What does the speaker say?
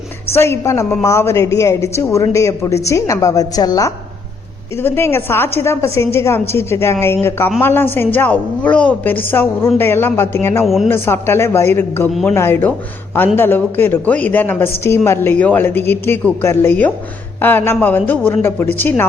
So இப்போ நம்ம மாவு ரெடி ஆகிடுச்சு. உருண்டையை பிடிச்சி நம்ம வச்சிடலாம். இது வந்து எங்கள் சாட்சி தான் இப்போ செஞ்சு காமிச்சிட்டு இருக்காங்க. எங்கள் கம்மாலாம் செஞ்சால் அவ்வளோ பெருசாக உருண்டையெல்லாம் பார்த்திங்கன்னா ஒன்று சாப்பிட்டாலே வயிறு கம்முன்னு ஆகிடும், அந்த அளவுக்கு இருக்கும். இதை நம்ம ஸ்டீமர்லேயோ அல்லது இட்லி குக்கர்லேயோ நம்ம வந்து உருண்டை பிடிச்சி.